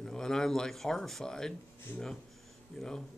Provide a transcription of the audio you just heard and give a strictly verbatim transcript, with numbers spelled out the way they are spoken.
You know, and I'm like horrified, you know, you know.